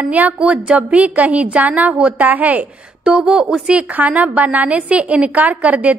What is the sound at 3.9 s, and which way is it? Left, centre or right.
A woman's voice, right.